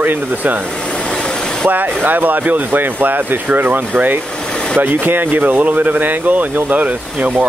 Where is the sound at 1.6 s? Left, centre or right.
Right.